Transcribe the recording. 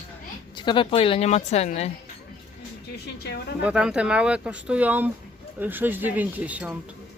Ciekawe, po ile, nie ma ceny. 10 euro. Bo tamte małe kosztują 6,90.